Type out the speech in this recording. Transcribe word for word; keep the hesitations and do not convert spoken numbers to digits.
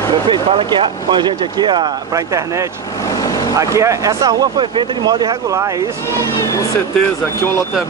Prefeito, fala aqui com a gente aqui para a internet. Aqui, essa rua foi feita de modo irregular, é isso? Com certeza, aqui é um loteamento.